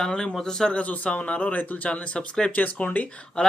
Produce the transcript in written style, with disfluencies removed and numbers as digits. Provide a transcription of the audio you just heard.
ఛానల్ని మొదటిసారిగా చూస్తా ఉన్నారు రైతుల ఛానల్ని సబ్స్క్రైబ్ చేసుకోండి.